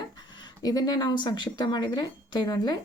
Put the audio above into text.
ಇದನ್ನೇ ನಾವು ಸಂಕ್ಷಿಪ್ತ ಮಾಡಿದರೆ 5 ಒಂದಲೇ.